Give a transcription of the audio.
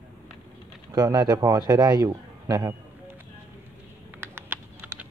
ก็น่าจะพอใช้ได้อยู่นะครับ